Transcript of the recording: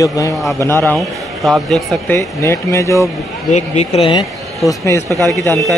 मैं बना रहा हूँ तो आप देख सकते हैं नेट में जो बैग बिक रहे हैं तो उसमें इस प्रकार की जानकारी।